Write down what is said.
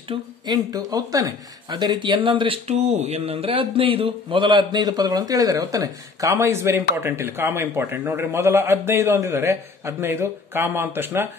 8, ಹೌದ್ ತಾನೆ? ಅದೇ ರೀತಿ ಎನ್ ಅಂದ್ರೆ ಎಷ್ಟು? ಎನ್ ಅಂದ್ರೆ 15. ಮೊದಲ 15 ಪದಗಳು ಅಂತ ಹೇಳಿದ್ದಾರೆ, ಹೌದ್ ತಾನೆ? ಕಾಮ is very important ಇಲ್ಲಿ, ಕಾಮ ಇಂಪಾರ್ಟೆಂಟ್. ನೋಡ್ರಿ, ಮೊದಲ 15 ಅಂದಿದ್ದಾರೆ, 15 ಕಾಮ ಅಂದ ತಕ್ಷಣ.